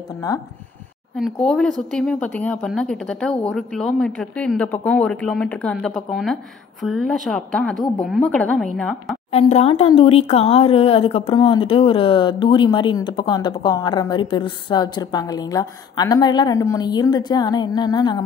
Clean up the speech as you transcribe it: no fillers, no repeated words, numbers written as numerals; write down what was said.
அப்படின்னா. அண்ட் கோவிலை சுற்றியுமே பார்த்தீங்க அப்படின்னா கிட்டத்தட்ட 1 கிலோமீட்டருக்கு இந்த பக்கம், 1 கிலோமீட்டருக்கு அந்த பக்கம்னு ஃபுல்லாக ஷாப் தான். அதுவும் பொம்மை கடை தான் மெயினாக. அண்ட் ராட்டாந்தூரி காரு, அதுக்கப்புறமா வந்துட்டு ஒரு தூரி மாதிரி இந்த பக்கம் அந்த பக்கம் ஆடுற மாதிரி பெருசாக வச்சுருப்பாங்க இல்லைங்களா, அந்த மாதிரிலாம் 2-3 இருந்துச்சு. ஆனால் என்னென்னா நாங்கள்